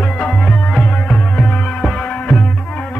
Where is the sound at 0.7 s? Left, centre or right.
Centre.